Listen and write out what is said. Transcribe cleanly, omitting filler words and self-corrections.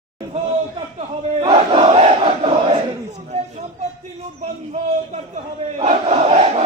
করতে হবে। সম্পত্তি লুট বন্ধ করতে হবে।